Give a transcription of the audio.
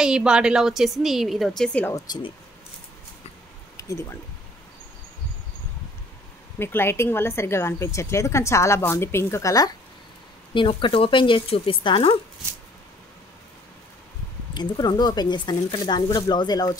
ఈ బార్డర్ ఇలా వచ్చేసింది, ఇది వచ్చేసి ఇలా వచ్చింది. ఇదిగోండి, మీకు లైటింగ్ వల్ల సరిగ్గా కనిపించట్లేదు, కానీ చాలా బాగుంది పింక్ కలర్. నేను ఒక్కటి ఓపెన్ చేసి చూపిస్తాను. ఎందుకు రెండు ఓపెన్ చేస్తాను, ఎందుకంటే దాన్ని కూడా బ్లౌజ్ ఎలా వచ్చింది.